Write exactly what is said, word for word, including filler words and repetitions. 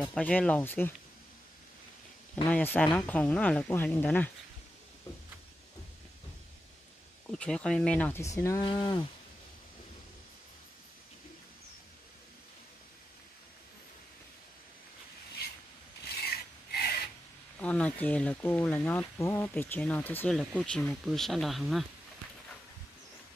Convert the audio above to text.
Bao giờ lâu xíu nó giờ xài nó không nó là cô hai linh đó nè cô chơi coi mẹ nào thì xin nó. Con nó chỉ là cô là nhỏ bố bị chơi nó thì là cô chỉ một bữa sáng là hằng à.